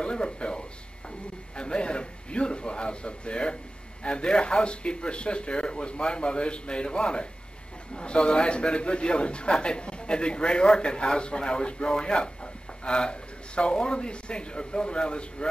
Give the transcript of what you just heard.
Liver Pills. And they had a beautiful house up there, and their housekeeper's sister was my mother's maid of honor. So that I spent a good deal of time in the Gray Orchid house when I was growing up. So all of these things are built around this.